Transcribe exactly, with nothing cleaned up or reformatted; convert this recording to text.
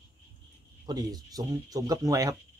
พอดีสมสมกับหน่วยครับ